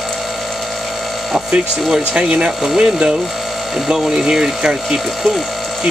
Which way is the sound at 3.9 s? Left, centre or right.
Centre.